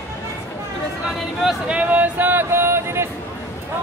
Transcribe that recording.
よろしくお願いします。レモンサーコージです。